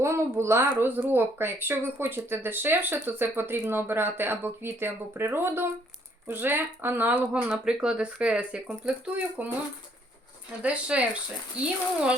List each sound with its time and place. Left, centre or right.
0.0 s a woman's voice: right
10.6 s speech: centre